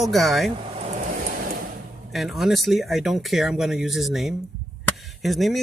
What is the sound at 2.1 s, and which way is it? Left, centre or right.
Speech, centre.